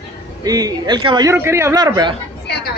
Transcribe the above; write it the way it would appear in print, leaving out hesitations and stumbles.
Y el caballero quería hablar, ¿verdad? Sí, el caballero.